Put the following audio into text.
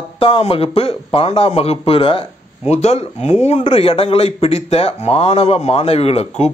10ஆம் வகுப்பு 12ஆம் வகுப்புல முதல் 3 இடங்களை பிடித்த மாணவ மாணவிகளை.